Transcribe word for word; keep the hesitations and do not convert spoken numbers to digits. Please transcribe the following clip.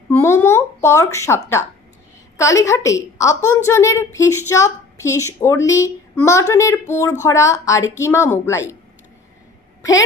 Momo, pork সাপটা। কালীঘাটে আপনজনের fish chop, fish Orly, মাটনের পুর ভরা আর কিমা মোগলাই।